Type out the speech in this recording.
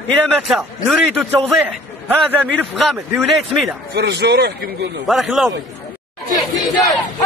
إلى متى؟ نريد التوضيح، هذا ملف غامض بولاية ميلة. فرجوا روحكم نقولوا. بارك الله فيك.